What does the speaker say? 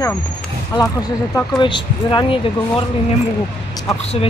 Znam, ali ako su se tako već ranije dogovorili, ne mogu, ako su već.